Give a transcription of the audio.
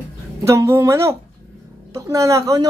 Jumbo manok. Tok na nakaw nyo.